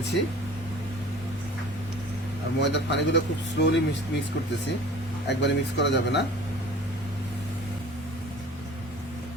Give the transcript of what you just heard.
আর ময়দার পানিগুলো খুব স্লোলি মিক্স করতেছি, একবারে মিক্স করা যাবে না।